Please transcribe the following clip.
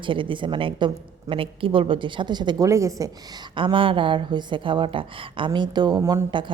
ছেড়ে দিছে, মানে একদম মানে কি বলবো যে সাথে সাথে গলে গেছে। আমার আর হয়েছে খাওয়াটা, আমি তো মনটা।